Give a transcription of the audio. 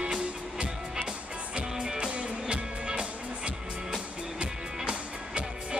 Something.